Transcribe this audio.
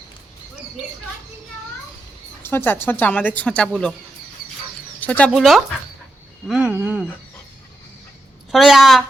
ছোঁচা ছোঁচা, আমাদের ছোঁচা বুলো, ছোঁচা বুলো। হুম হুম, সরে যা।